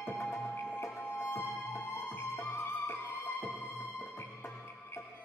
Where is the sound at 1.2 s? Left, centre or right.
Left.